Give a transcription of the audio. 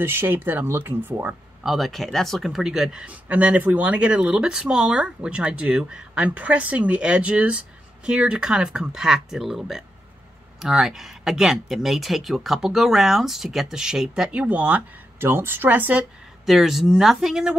The shape that I'm looking for. Oh, okay, that's looking pretty good. And then if we want to get it a little bit smaller, which I do, I'm pressing the edges here to kind of compact it a little bit. All right, again, it may take you a couple go rounds to get the shape that you want. Don't stress it. There's nothing in the